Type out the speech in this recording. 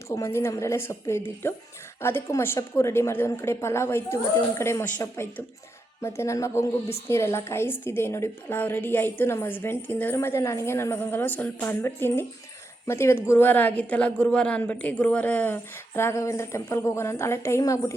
ಕಿತ್ಕೊಂಬಂದು ನಮ್ಮದ್ರಲ್ಲೇ ಸೊಪ್ಪು ಇದ್ದಿತ್ತು. ಅದಕ್ಕೂ ಮಶಪ್ಗೂ ರೆಡಿ ಮಾಡಿದೆ. ಒಂದು ಕಡೆ ಪಲಾವ್ ಆಯಿತು, ಮತ್ತು ಒಂದು ಕಡೆ ಮಶಪ್ ಆಯಿತು. ಮತ್ತು ನನ್ನ ಮಗಂಗೂ ಬಿಸಿನೀರೆಲ್ಲ ಕಾಯಿಸ್ತಿದ್ದೆ ನೋಡಿ. ಪಲಾವ್ ರೆಡಿ ಆಯಿತು. ನಮ್ಮ ಹಸ್ಬೆಂಡ್ ತಿಂದವರು. ಮತ್ತು ನನಗೆ ನನ್ನ ಮಗಂಗೆಲ್ಲ ಸ್ವಲ್ಪ ಅಂದ್ಬಿಟ್ಟು ತಿಂದು. ಮತ್ತು ಇವತ್ತು ಗುರುವಾರ ಆಗಿತ್ತಲ್ಲ, ಗುರುವಾರ ಅಂದ್ಬಿಟ್ಟು ಗುರುವಾರ ರಾಘವೇಂದ್ರ ಟೆಂಪಲ್ಗೆ ಹೋಗೋಣ ಅಂತ ಅಲ್ಲೇ ಟೈಮ್ ಆಗ್ಬಿಟ್ಟಿತ್ತು.